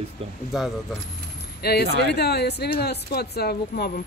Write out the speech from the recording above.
Isto. Da. Jesi li video spot sa Vuk Mobom?